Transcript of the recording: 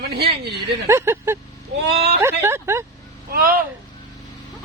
มันแห้งอีหลีเด้อนั่นโอ้ย โอ้